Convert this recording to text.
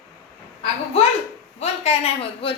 अगं बोल बोल, काय नाही होत, बोल.